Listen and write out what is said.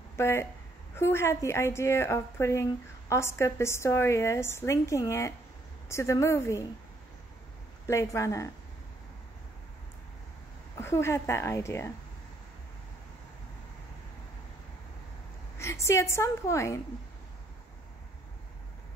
But who had the idea of putting Oscar Pistorius, linking it to the movie Blade Runner? Who had that idea? See, at some point,